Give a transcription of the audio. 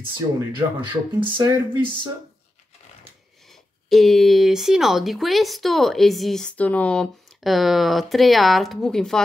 Edizione Japan Shopping Service. E sì, no, di questo esistono tre artbook, infatti.